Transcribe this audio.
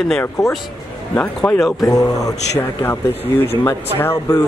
In there, of course, not quite open. Whoa, check out the huge Mattel booth.